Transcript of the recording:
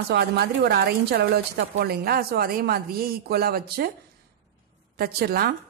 So அது மாதிரி ஒரு அரை இன்ச் அளவில் வச்சு தப்போம் இல்லைங்களா? ஸோ அதே மாதிரியே ஈக்குவலாக வச்சு தச்சிடலாம்.